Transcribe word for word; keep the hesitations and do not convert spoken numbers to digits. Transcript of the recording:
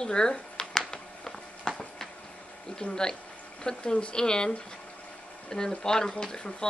Holder. You can like put things in, and then the bottom holds it from falling.